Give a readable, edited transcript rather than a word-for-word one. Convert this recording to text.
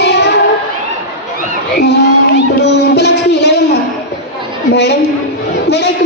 ఇప్పుడు ఉపలక్ష్మి ఇలాగమ్మా. Madam. Madam.